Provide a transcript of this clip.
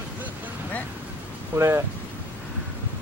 これ。